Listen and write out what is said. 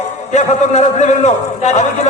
त्या खातर नाराज नाही वेलो. आवी.